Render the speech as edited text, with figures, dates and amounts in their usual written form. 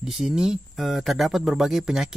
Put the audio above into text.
Di sini terdapat berbagai penyakit.